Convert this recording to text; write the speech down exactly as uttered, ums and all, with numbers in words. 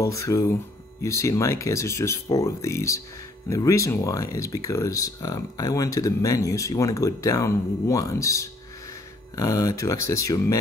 Through, you see in my case, it's just four of these. And the reason why is because um, I went to the menu, so you want to go down once uh, to access your menu.